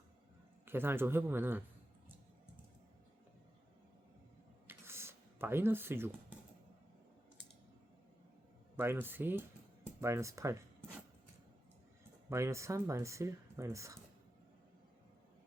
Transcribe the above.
계산을 좀 해보면은 마이너스 6, 마이너스 2, 마이너스 8, 마이너스 3, 마이너스 1, 마이너스 4.